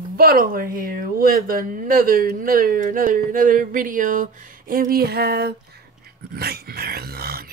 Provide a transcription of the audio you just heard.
Butler here with another video, and we have Nightmare Long.